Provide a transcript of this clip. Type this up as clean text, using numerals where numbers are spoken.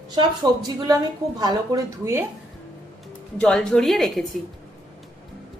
সব সবজিগুলো আমি খুব ভালো করে ধুয়ে জল ঝরিয়ে রেখেছি।